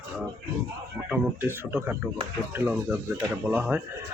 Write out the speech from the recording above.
মোটামুটি ছোটোখাটো বা পট্টি লঞ্চ যেটাকে বলা হয়।